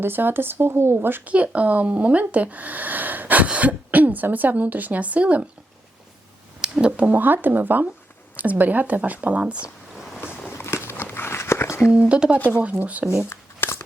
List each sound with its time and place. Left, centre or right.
0.0 s speech: right
1.3 s speech: right
6.6 s speech: centre
10.6 s a sound: left
11.9 s speech: right
13.3 s shuffling cards: left